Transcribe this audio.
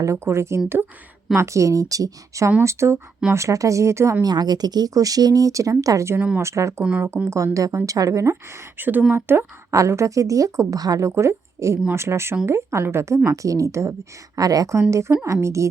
ভালো করে কিন্তু মাখিয়ে নিচ্ছি। সমস্ত মশলাটা যেহেতু আমি আগে থেকেই কষিয়ে নিয়েছিলাম, তার জন্য মশলার কোনো রকম গন্ধ এখন ছাড়বে না। শুধুমাত্র আলুটাকে দিয়ে খুব ভালো করে এই মশলার সঙ্গে আলুটাকে মাখিয়ে নিতে হবে। আর এখন দেখুন আমি দিয়ে